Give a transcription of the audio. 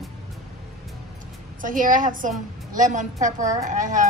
So here I have some lemon pepper. I have